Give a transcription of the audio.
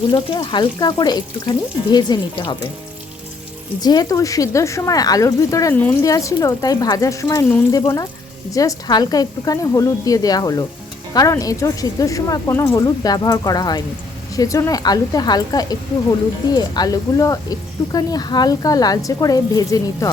আলুগুলোকে হালকা করে একটুখানি ভেজে নিতে হবে। যেহেতু সিদ্ধর সময় আলুর ভিতরে নুন দেওয়া ছিল, তাই ভাজার সময় নুন দেবো না, জাস্ট হালকা একটুখানি হলুদ দিয়ে দেওয়া হলো, কারণ এঁচোড় সিদ্ধর সময় কোনো হলুদ ব্যবহার করা হয়নি। সেজন্য আলুতে হালকা একটু হলুদ দিয়ে আলুগুলো একটুখানি হালকা লালচে করে ভেজে নিতে হবে।